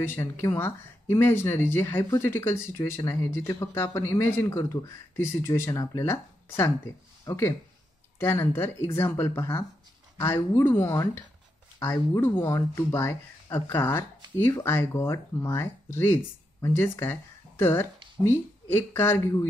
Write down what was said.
किंवा इमॅजिनरी, जे hypothetical situation आहे, जिथे फक्त आपण इमॅजिन करतो, ती सिच्युएशन आपल्याला सांगते. ओके, त्यानंतर एक्झाम्पल पहा. I would want to buy a car if I got my raise. म्हणजेच काय, तर मी एक कार घेऊ.